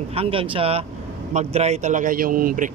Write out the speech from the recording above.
Hanggang sa mag-dry talaga yung brake.